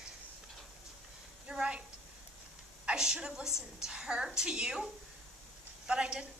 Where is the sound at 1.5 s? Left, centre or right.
Centre.